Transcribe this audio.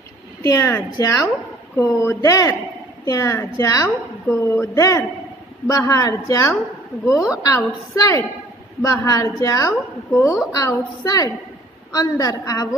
ત્યાં જાઓ. Go there. ત્યાં જાઓ. Go there. બહાર જાઓ. Go outside. બહાર જાઓ. Go outside. અંદર આવો.